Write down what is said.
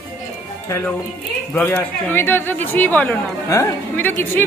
Hello, ব্লগে আসছি। তুমি তো কিছুই বলো না। হ্যাঁ, তুমি তো কিছুই।